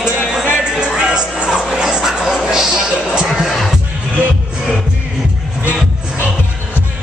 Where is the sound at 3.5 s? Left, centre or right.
Centre.